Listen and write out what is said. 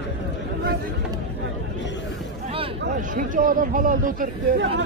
Shuncha odam halolda o'tiribdi.